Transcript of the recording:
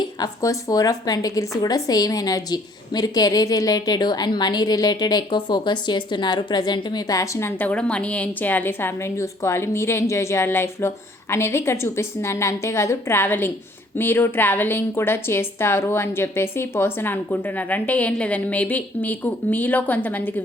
Of course four of pentacles కూడా same energy. మీరు career related and money related ఎక్కువ focus చేస్తున్నారు. Present మీ passion అంతా కూడా మనీ ఏం చేయాలి, ఫ్యామిలీని చూసుకోవాలి, మీరే ఎంజాయ్ చేయాలి లైఫ్లో అనేది ఇక్కడ చూపిస్తుంది. అండ్ అంతేకాదు ట్రావెలింగ్, మీరు ట్రావెలింగ్ కూడా చేస్తారు అని చెప్పేసి ఈ పర్సన్ అనుకుంటున్నారు. అంటే ఏం లేదండి, మేబీ మీకు మీలో కొంతమందికి.